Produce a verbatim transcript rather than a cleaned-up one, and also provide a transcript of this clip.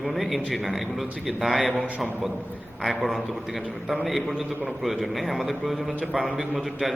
জীবনে এন্ট্রি না, এগুলো হচ্ছে কি দায় এবং সম্পদ, আয়কর অন্তর্বর্তীকালীন। তার মানে এ পর্যন্ত কোনো প্রয়োজন নেই। আমাদের প্রয়োজন হচ্ছে প্রারম্ভিক মজুত।